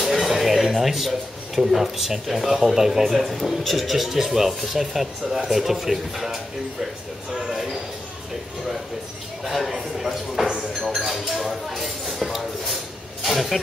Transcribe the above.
Very nice, 2.5% alcohol by volume, which is just as well, because I've had quite a few. I've had